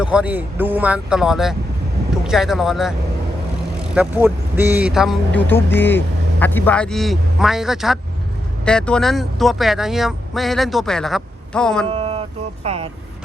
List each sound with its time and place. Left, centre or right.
0.0 s speech: centre
11.9 s boat: centre
12.6 s speech: centre